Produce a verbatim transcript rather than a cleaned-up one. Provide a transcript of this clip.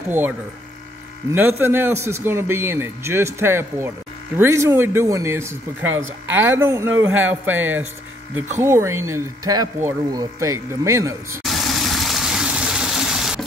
Water. Nothing else is gonna be in it, just tap water. The reason we're doing this is because I don't know how fast the chlorine in the tap water will affect the minnows.